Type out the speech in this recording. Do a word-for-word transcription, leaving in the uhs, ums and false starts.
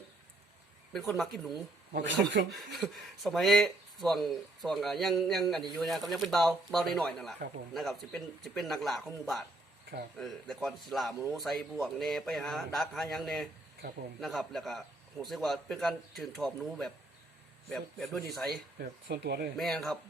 เป็นคนมักกินหนู มากิน สมัยช่วงช่วงอ่ะยังยังอันนี้อยู่นะครับยังเป็นเบาเบาหน่อยๆนั่นแหละ ครับผม นะครับสิเป็นสิเป็นนักล่าของหมู่บ้าน ครับ เออแต่ก่อนสิล่าหมูใส่บ่วงแน่ไปหาดักหาหยังแน่ ครับผม นะครับ แล้วก็รู้สึกว่าเป็นการชื่นชอบหนูแบบแบบแบบด้วยนิสัย แบบส่วนตัวเลย แม่นครับ